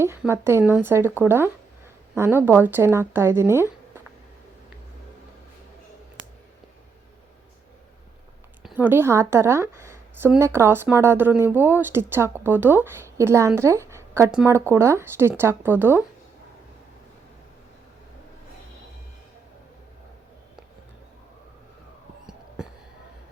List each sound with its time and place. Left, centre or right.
0.0 s speech: centre
8.6 s speech: centre
22.3 s a sound: centre